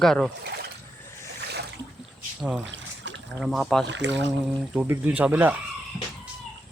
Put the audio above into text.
Oh. Oh, para makapasok yung tubig dun sa kabila.